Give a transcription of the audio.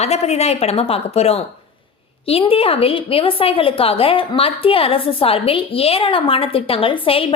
அதை பற்றி தான் இப்போ நம்ம பார்க்க போகிறோம். இந்தியாவில் விவசாயிகளுக்காக மத்திய அரசு சார்பில் ஏராளமான திட்டங்கள் செயல்பட்டு.